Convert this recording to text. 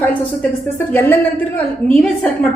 Files ಹೊಸ ತೆಗಿಸ್ತೇವೆ sir. ಎಲ್ಲೆಲ್ಲಿ ಅಂತೀರಿ ಅಲ್ಲಿ ನೀವೇ ಸೆಲೆಕ್ಟ್.